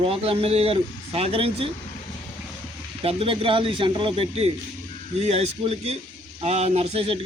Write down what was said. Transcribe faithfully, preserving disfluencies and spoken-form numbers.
Local MLA గారు సహకరించి పెద్ద విగ్రహాలు ఈ సెంటర్లో పెట్టి ఈ హై స్కూల్కి ఆ నర్సయ్య శెట్టి.